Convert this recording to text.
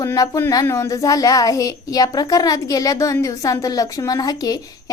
पुन्हा पुन्हा नोंद झाल्या आहे. या प्रकरणात गेल्या 2 दिवसांत लक्ष्मण हाके.